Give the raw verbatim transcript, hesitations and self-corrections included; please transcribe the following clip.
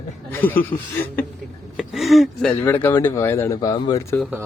Selfie എടുക്കാൻ വേണ്ടി പോയതാണ്, പാമ്പ് പേടിച്ചു.